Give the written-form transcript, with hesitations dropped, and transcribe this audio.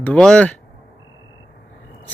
Два.